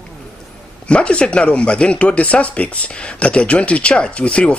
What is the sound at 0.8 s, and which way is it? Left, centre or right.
Speech, left.